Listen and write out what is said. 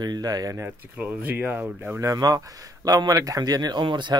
لله، يعني التكنولوجيا والعولمه، اللهم لك الحمد، يعني الأمور.